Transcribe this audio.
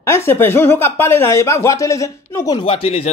Hein, se Pè Jojo k ap pale la, e pa vwa Telezen. Nou konn vwa Telezen.